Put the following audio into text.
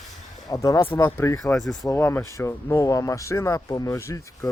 А до нас вона приїхала зі словами, що нова машина, поможіть.